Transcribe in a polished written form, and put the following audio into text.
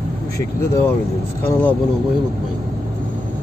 Bu şekilde devam ediyoruz. Kanala abone olmayı unutmayın.